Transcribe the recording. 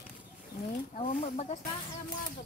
Ni, awan mo bagas.